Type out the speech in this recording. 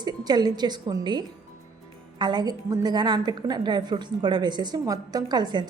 జల్లించేసుకోండి. అలాగే ముందుగా నానబెట్టుకున్న డ్రై ఫ్రూట్స్ని కూడా వేసేసి మొత్తం కలిసేంత.